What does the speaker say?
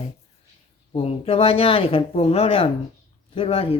ปลง แต่ว่าย่านี่คันปลงลาวแล้ว คิดว่าสิ